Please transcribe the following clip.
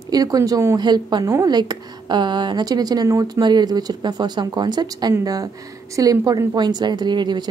இது கொஞ்சம் ஹெல்ப் பண்ணும். லைக் நான் சின்ன சின்ன நோட்ஸ் மாதிரி எழுதி வச்சுருப்பேன் for some concepts and சில இம்பார்ட்டன்ட் பாயிண்ட்ஸ்லாம் இதில் எழுதி வச்சிருப்பேன்.